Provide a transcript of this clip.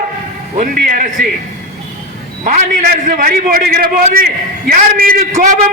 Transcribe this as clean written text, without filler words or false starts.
ஒன்றிய அரசு. மாநில அரசு வரி போடுகிற போது யார் மீது கோபம்?